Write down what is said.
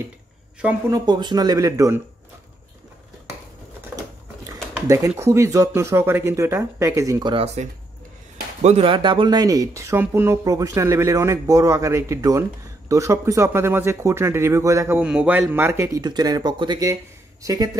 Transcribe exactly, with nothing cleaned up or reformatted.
সম্পূর্ণ প্রফেশনাল লেভেলের ড্রোন। দেখেন খুবই যত্ন সহকারে কিন্তু এটা প্যাকেজিং করা আছে। বন্ধুরা, double nine eight সম্পূর্ণ প্রফেশনাল লেভেলের অনেক বড় আকারের একটি ড্রোন। তো সব কিছু আপনাদের মাঝে খুঁটিনাটি রিভিউ করে দেখাবো মোবাইল মার্কেট ইউটিউব চ্যানেলের পক্ষ থেকে। সেক্ষেত্রে।